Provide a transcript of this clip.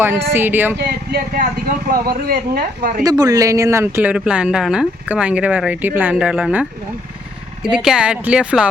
ഒൺസീഡിയം. അധികം ഫ്ലവർ വരുന്ന. ഇത് ബുള്ളേനിയം എന്ന് പറഞ്ഞിട്ടുള്ള ഒരു പ്ലാന്റ് ആണ്. ഒക്കെ ഭയങ്കര വെറൈറ്റി പ്ലാന്റുകളാണ്. ഇത് കാറ്റ്ലിയ.